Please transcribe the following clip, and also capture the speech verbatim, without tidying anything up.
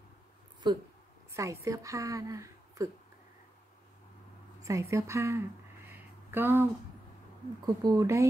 ฝึกใส่เสื้อผ้านะ ฝึก ใส่เสื้อผ้า ก็ ครูปูได้